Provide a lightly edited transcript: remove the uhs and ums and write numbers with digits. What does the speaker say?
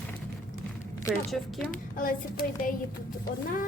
Печивки. Але це, по ідеї, тут одна.